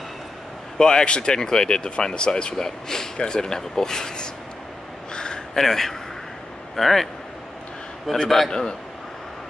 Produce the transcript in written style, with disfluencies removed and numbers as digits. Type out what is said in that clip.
Well, actually, technically I did define the size for that because I didn't have a bolt. Anyway, all right. That's about We'll be back. done.